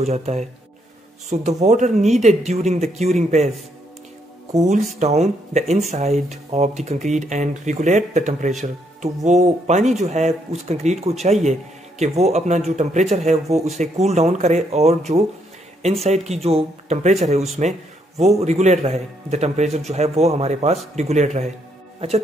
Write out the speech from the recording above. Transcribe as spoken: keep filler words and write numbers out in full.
हो जाता है। So the water needed during the curing phase cools down the inside of the concrete and regulate the temperature. तो वो पानी जो है उस कंक्रीट को चाहिए कि वो अपना जो टेम्परेचर है वो उसे कूल डाउन करे और जो इनसाइड की जो टेम्परेचर है उसमें वो रेगुलेट रहे, the temperature जो है वो हमारे पास रेगुलेट रहे। अच्छा।